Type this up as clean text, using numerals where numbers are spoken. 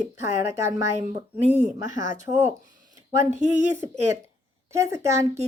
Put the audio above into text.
ถ่ายรายการไมค์หมดหนี้มหาโชค วันที่ 21 เทศกาลกิน